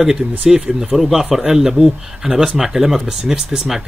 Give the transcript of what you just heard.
ان سيف ابن فاروق جعفر قال لابوه أنا بسمع كلامك بس نفسي تسمع.